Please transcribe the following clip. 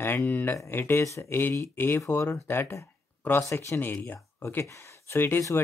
And it is A for that cross section area. Okay, so it is.